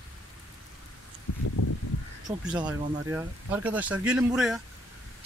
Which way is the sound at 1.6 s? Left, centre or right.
Left.